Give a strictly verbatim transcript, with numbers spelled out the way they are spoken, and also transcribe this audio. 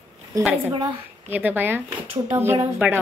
Size बड़ा, ये दबाया, ये छोटा, बड़ा। बड़ा।